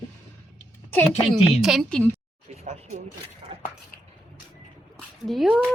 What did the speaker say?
Canteen. Canteen. Dia.